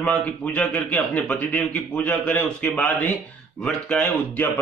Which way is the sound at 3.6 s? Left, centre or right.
Centre.